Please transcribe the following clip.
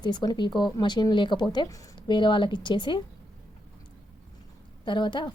తీసుకొని పీకో మషిన్ లేకపోతే వేరే వాళ్ళకి ఇచ్చేసి తర్వాత.